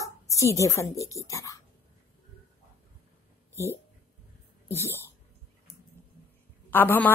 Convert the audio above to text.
सीधे फंदे की तरह। ये अब हमारा।